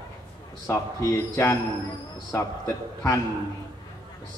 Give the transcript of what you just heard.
សពភាច័ន្ទ សពទឹកផាន់។